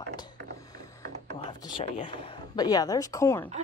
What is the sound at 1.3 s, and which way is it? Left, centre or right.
A woman's voice, centre.